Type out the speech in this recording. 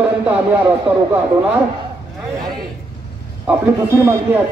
पर्यंत आम्ही हा रस्ता रोको हटवणार. आपली दुसरी मागणी.